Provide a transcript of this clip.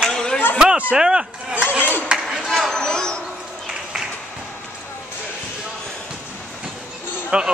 Come on, Sarah. Uh-oh.